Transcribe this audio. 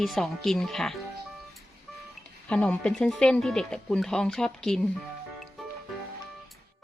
2กินค่ะ ขนมเป็นเส้นๆที่เด็กตระกูลทองชอบกิน